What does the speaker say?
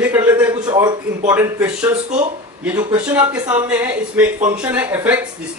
कर लेते हैं कुछ और इंपॉर्टेंट क्वेश्चंस को। ये जो क्वेश्चन आपके सामने है इसमें एक फंक्शन है fx जिसकी